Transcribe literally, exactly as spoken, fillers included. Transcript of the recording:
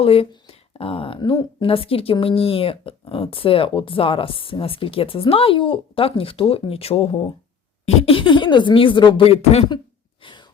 Ну, наскільки мені це от зараз, наскільки я це знаю, так ніхто нічого і не зміг зробити.